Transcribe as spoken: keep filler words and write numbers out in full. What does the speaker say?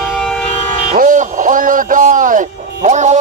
Live free or die. We will.